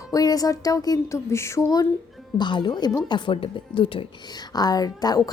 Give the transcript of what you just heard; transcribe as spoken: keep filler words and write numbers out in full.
ওই রিসর্টটাও কিন্তু ভীষণ ভালো এবং অ্যাফোর্ডেবল দুটোই। আর তার।